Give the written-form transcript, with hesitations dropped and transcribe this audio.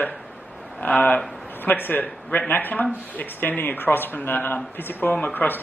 Flexor retinaculum extending across from the pisiform across